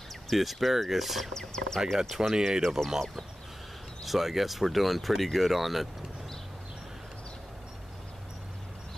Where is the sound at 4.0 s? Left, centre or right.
Centre.